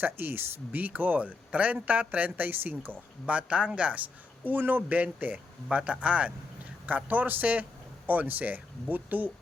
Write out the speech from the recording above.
6, Bicol, 30-35, Batangas, 1-20, Bataan, 14-11, Butu.